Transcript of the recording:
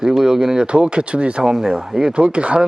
그리고 여기는 이제 도어캐치도 이상 없네요. 이게 도어캐 가는.